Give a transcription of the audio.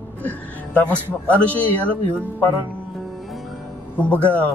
Tapos, ano siya eh, alam mo yun, parang, kumbaga,